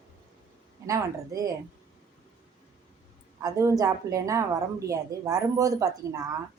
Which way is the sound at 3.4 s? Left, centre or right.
Centre.